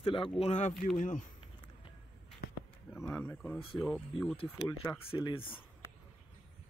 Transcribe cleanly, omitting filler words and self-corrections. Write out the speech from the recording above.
Still a go and have view, you know. Yeah, man, I can see how beautiful Jacks Hill is.